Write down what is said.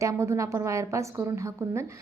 त्यामधून आपण wire pass करून हा कुंदन.